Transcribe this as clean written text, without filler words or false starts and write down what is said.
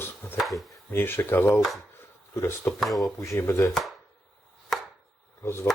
Na takie mniejsze kawałki, które stopniowo później będę rozwalał.